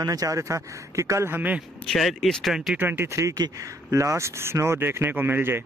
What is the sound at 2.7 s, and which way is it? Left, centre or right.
Speech, right.